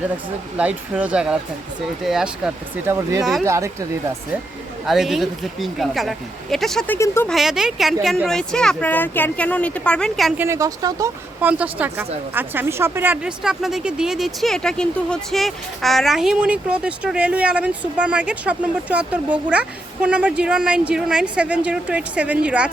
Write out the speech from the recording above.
এটা থাকছে light ফেরোজা colour থাকতেছে, এটা অ্যাশ কালার থাকছে, এটা আবার রেড, এটা আরেকটা রেড আছে, আর এই দুটো থাকছে pink colour. Colour. এটার সাথে কিন্তু ভাইয়াদের can can রয়েছে, আপনারা ক্যান ক্যানও নিতে পারবেন। ক্যান ক্যানের গজটাও তো 50 টাকা। আচ্ছা, আমি শপের অ্যাড্রেসটা আপনাদেরকে দিয়ে দিচ্ছি। এটা কিন্তু হচ্ছে Rahimoni cloth store, railway Alamin super market, shop number 74, Bogura. Phone number 01909702870।